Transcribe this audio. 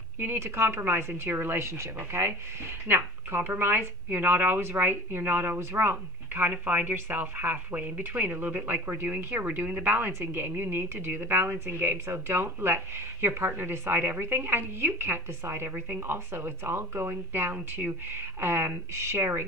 You need to compromise into your relationship, okay? Now, compromise, you're not always right, you're not always wrong. Kind of find yourself halfway in between, a little bit like we're doing here. We're doing the balancing game. You need to do the balancing game. So don't let your partner decide everything, and you can't decide everything also. It's all going down to sharing.